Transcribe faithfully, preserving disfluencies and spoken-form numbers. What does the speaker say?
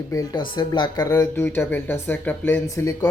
Belt আছে, black কালারের দুইটা বেল্ট আছে, একটা প্লেন সিলিকন।